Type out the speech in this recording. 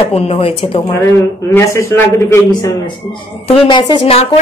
পূর্ণ হয়েছে তোমার। মেসেজ না করে পেয়ে গেছি মেসেজ। তুমি মেসেজ না করে।